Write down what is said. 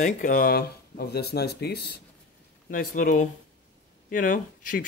Think of this nice piece. Nice little, you know, cheap.